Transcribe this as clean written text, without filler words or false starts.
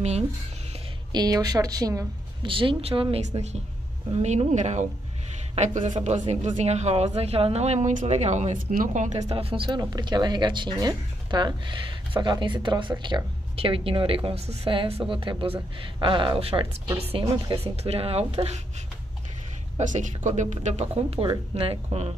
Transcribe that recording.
Mim. E o shortinho. Gente, eu amei isso daqui. Amei num grau. Aí pus essa blusinha rosa, que ela não é muito legal, mas no contexto ela funcionou, porque ela é regatinha, tá? Só que ela tem esse troço aqui, ó, que eu ignorei com sucesso. Botei a blusa, o shorts por cima, porque a cintura é alta. Eu achei que ficou, deu pra compor, né, com